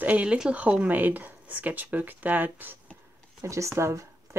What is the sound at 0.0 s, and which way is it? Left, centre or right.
Speech, centre.